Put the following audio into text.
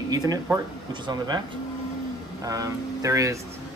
Ethernet port, which is on the back. There is